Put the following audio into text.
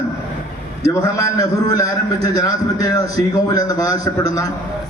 ജവഹർലാൽ നെഹ്റുവിൽ ആരംഭിച്ച ജനാധിപത്യ ശ്രീകോവിൽ എന്ന് അവകാശപ്പെടുന്ന.